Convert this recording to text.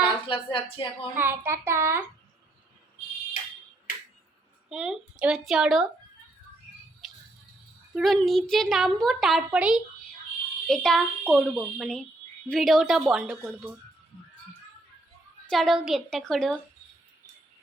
Dance ক্লাসে যাচ্ছি এখন। হ্যাঁ, টাটা। এবার চড়ো, পুরো নিচে নামবো, তারপরেই এটা করব, মানে ভিডিওটা বন্ধ করব। চলো, গেটটা খোলো।